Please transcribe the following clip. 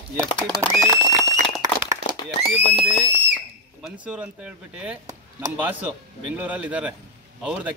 ಈ ಅಕ್ಕಿ ಬಂದು ಮನ್ಸೂರ್ ಅಂತ ಹೇಳ್ಬಿಟ್ಟು ನಮ್ಮ ಬಾಸು ಬೆಂಗಳೂರಲ್ಲಿ ಇದ್ದಾರೆ, ಅವ್ರದ್ದು.